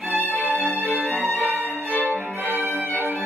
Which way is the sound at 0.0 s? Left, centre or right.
Right.